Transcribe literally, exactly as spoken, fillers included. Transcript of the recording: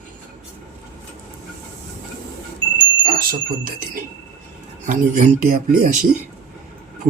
अशा पद्धतीने. आणि घंटी आपली अशी.